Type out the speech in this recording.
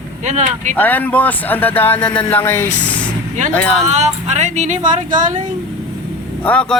Yan na, kita. Ayan boss, ang dadaanan ng langis. Yan, Ayan. Are, dini pare galing. Ah,